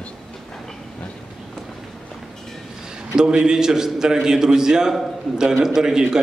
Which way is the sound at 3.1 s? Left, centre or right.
Centre.